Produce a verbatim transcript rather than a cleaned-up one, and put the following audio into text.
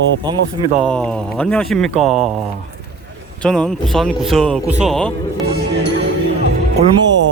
어, 반갑습니다. 안녕하십니까. 저는 부산 구석구석 골목.